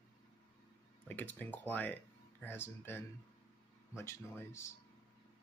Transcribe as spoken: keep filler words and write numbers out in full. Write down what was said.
Like, it's been quiet. There hasn't been much noise.